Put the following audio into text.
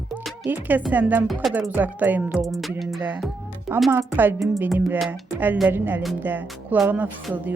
İlk kez senden bu kadar uzaktayım doğum gününde. Ama kalbim benimle, ellerin elimde, kulağına fısıldıyorum.